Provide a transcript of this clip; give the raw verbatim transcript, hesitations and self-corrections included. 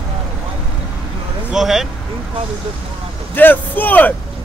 Go ahead. Therefore,